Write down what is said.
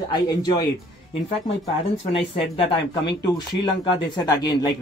I enjoy it. In fact, my parents, when I said that I'm coming to Sri Lanka, they said again, like